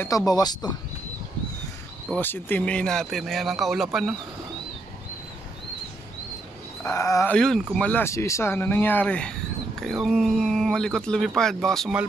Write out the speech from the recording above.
Ito, bawas to. Bawas yung team A natin. Ayan ang kaulapan, no? Ayun, kumalas yung isa. Ano nangyari? Kayong malikot lumipad, baka sumalpok.